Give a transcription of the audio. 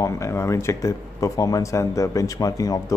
I mean check the performance and the benchmarking of